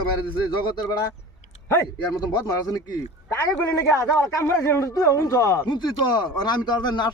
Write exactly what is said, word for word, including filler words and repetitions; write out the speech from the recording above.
মেরে দিছে জগতের বেড়া। হেই। এর মতন বদ মারাছে নাকি? আগে কইলি নাকি যাওয়ার কাম করে তুই শুনছ? শুনছি তো, আর আমি তো আর না।